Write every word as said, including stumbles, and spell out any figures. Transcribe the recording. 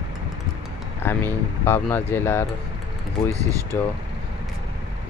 আমি পাবনা জেলার বৈশিষ্ট্য।